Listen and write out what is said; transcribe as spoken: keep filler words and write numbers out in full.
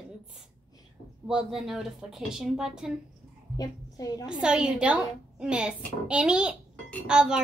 Well, the notification button. Yep, so you don't so you don't miss any of our.